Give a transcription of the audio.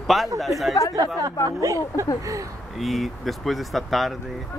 Espaldas a este bambú. Y después de esta tarde.